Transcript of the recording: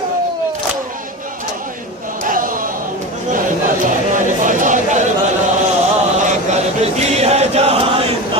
की है जहां।